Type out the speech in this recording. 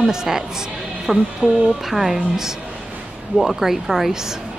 Sets from £4. What a great price.